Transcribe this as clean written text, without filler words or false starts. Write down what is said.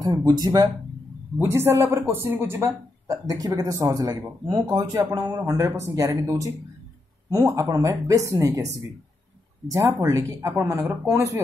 ପ୍ରଥମେ ବୁଝିବା, ବୁଝି ସାରିଲା ପରେ କୋଶ୍ଚିନ୍କୁ ଯିବା, ଦେଖିବେ କେତେ ସହଜ ଲାଗିବ। ମୁଁ କହୁଛି ଆପଣଙ୍କୁ 100% ଗ୍ୟାରେଣ୍ଟି ଦେଉଛି, ମୁଁ ଆପଣଙ୍କ ପାଇଁ ବେଷ୍ଟ ନେଇକି ଆସିବି, ଯାହାଫଳରେ କି ଆପଣମାନଙ୍କର କୌଣସି ବି।